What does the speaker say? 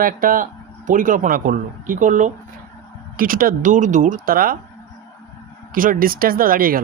একটা পরিকল্পনা করলো। কী করলো? কিছুটা দূর দূর তারা কিছুটা ডিস্টেন্স তারা দাঁড়িয়ে গেল।